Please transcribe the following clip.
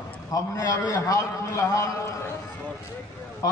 हमने अभी हाल फिलहाल।